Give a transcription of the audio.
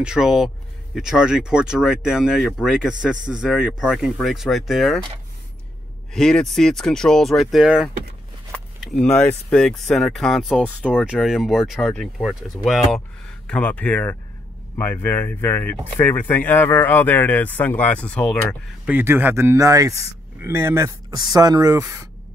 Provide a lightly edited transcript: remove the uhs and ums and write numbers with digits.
Control. Your charging ports are right down there. Your brake assist is there. Your parking brakes right there. Heated seats controls right there. Nice big center console storage area, more charging ports as well. Come up here. My very, very favorite thing ever. Oh, there it is, sunglasses holder. But you do have the nice mammoth sunroof.